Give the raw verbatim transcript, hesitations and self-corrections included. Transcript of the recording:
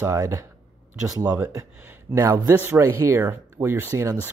Side. Just love it. Now this right here, what you're seeing on the